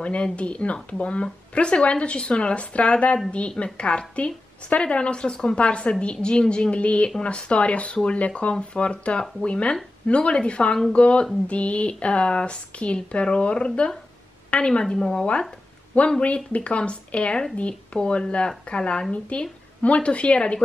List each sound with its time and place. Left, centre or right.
0.0 s a woman's voice: left
15.9 s a woman's voice: left